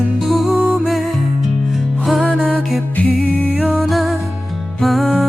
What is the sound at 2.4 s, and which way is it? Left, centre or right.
Music, right.